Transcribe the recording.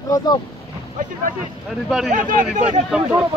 Anybody, anybody.